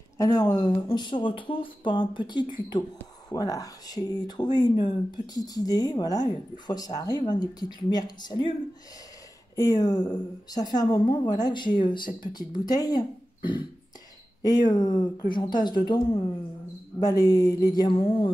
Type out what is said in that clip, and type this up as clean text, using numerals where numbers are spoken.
Alors, on se retrouve pour un petit tuto. Voilà, j'ai trouvé une petite idée, voilà, des fois ça arrive, hein, des petites lumières qui s'allument. Et ça fait un moment, voilà, que j'ai cette petite bouteille et que j'entasse dedans les diamants.